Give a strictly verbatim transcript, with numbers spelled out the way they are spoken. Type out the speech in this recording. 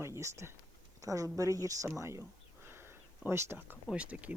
Їсти. Кажуть, бери, їж сама його. Ось так, ось такі.